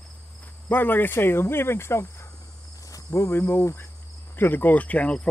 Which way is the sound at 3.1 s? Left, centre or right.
Left.